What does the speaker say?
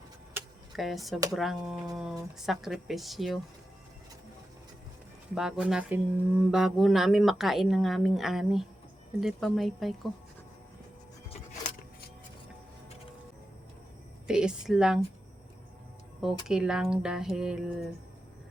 Kaya sobrang sakripisyo bago namin makain ng aming ani. Hindi pa maypay ko. Tiis lang. Okay lang dahil.